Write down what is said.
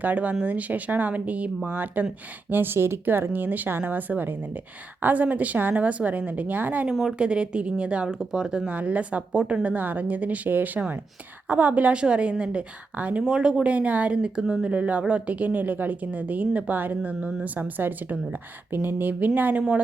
Card വന്നതിന് ശേഷമാണ് അവന്റെ ഈ മാറ്റം ഞാൻ ശരിക്കും അറിഞ്ഞതെന്ന് ഷാനവാസ് പറയുന്നുണ്ട്. ആ സമയത്ത് ഷാനവാസ് പറയുന്നുണ്ട്, ഞാൻ അനുമോൾക്കെതിരെ തിരിഞ്ഞത് അവൾക്ക് പുറത്ത് നല്ല സപ്പോർട്ടുണ്ടെന്ന് അറിഞ്ഞതിന് ശേഷമാണ്. അപ്പോൾ അഭിലാഷ് പറയുന്നുണ്ട്, അനുമോളുടെ കൂടെ തന്നെ ആരും നിൽക്കുന്നൊന്നുമില്ലല്ലോ, അവൾ ഒറ്റയ്ക്ക് തന്നെയല്ലേ കളിക്കുന്നത്, ഇന്നിപ്പോൾ ആരും നിന്നൊന്നും സംസാരിച്ചിട്ടൊന്നുമില്ല. പിന്നെ നെവിൻ അനുമോളെ